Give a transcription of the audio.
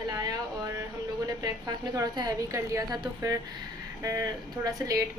लाया और हम लोगों ने ब्रेकफास्ट में थोड़ा सा हैवी कर लिया था, तो फिर थोड़ा सा लेट।